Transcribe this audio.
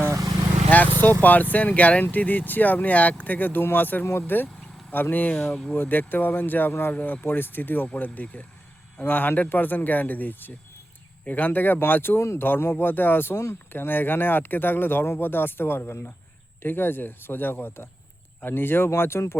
100% guarantee দিচ্ছি, আপনি 1 থেকে 2 মাসের মধ্যে আপনি দেখতে পাবেন যে আপনার পরিস্থিতি ওপরের দিকে। আমি 100% গ্যারান্টি দিচ্ছি। এখান থেকে বাঁচুন, ধর্মপথে আসুন, কেন এখানে আটকে থাকলে ধর্মপথে আসতে পারবেন না, ঠিক আছে, সোজা কথা। আর নিজেও বাঁচুন।